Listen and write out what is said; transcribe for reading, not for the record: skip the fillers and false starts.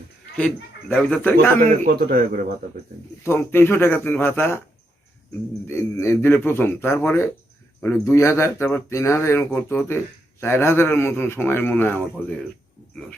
সেই দাবিদার তালিকা আমি কত টাকা করে ভাতা পেতেন? তো 300 টাকা তিন ভাতা দিলে প্রথম, তারপরে মানে 2000, তারপর 3000, এরকম করতে হতে 4000-এর মতন সময় মনে হয় আমার কাছে।